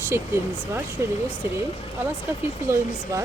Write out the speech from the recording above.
Çiçeklerimiz var. Şöyle göstereyim. Alaska fil kulağımız var.